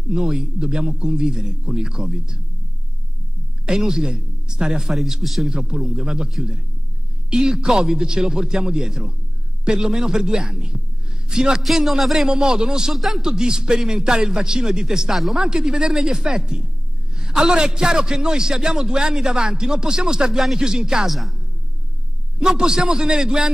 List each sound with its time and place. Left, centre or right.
0.1 s a man's voice: centre
3.6 s a man's voice: centre
4.9 s speech: centre
5.5 s a man's voice: centre
5.8 s a man's voice: centre
6.0 s a man's voice: centre
11.6 s speech: centre
12.3 s a man's voice: centre
12.9 s speech: centre
13.3 s a man's voice: centre
21.1 s speech: centre
22.4 s a man's voice: centre